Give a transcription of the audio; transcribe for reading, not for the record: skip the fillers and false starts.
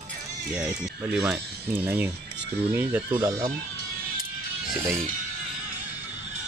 Ya, itu balik mat. Ni nanya. Skru ni jatuh dalam. Nasib baik.